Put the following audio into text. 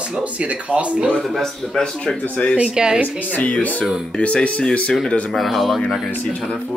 See the castle. You know what the best trick to say is see you soon. If you say see you soon, it doesn't matter how long you're not going to see each other for.